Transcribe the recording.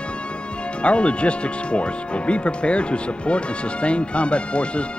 Our logistics force will be prepared to support and sustain combat forces